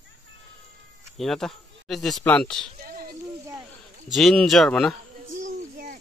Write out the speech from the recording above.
हिँड त। What is this plant? Ginger. Ginger भन। Ginger.